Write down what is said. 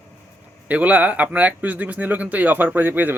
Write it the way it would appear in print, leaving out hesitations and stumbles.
এগুলা আপনার এক পিস দুই পিস নিলেও কিন্তু এই অফার প্রাইসে পেয়ে যাবেন।